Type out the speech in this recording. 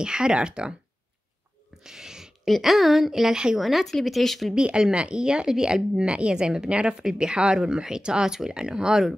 حرارته. الآن إلى الحيوانات اللي بتعيش في البيئة المائية. البيئة المائية زي ما بنعرف البحار والمحيطات والأنهار.